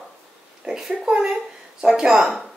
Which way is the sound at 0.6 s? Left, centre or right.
Centre.